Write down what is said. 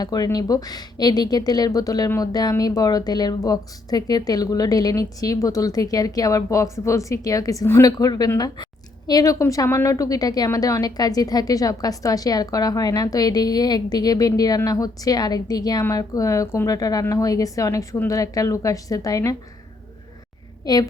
করে নিব। এদিকে তেলের বোতলের মধ্যে আমি বড় তেলের বক্স থেকে তেলগুলো ঢেলে নিচ্ছি, বোতল থেকে আর কি, আবার বক্স বলছি, কেউ কিছু মনে করবেন না। এরকম সামান্য টুকিটাকি আমাদের অনেক কাজই থাকে, সব কাজ তো আর শেয়ার করা হয় না। তো এদিকে একদিকে ভেন্ডি রান্না হচ্ছে, আরেকদিকে আমার কুমড়োটা রান্না হয়ে গেছে। অনেক সুন্দর একটা লুক আসছে, তাই না?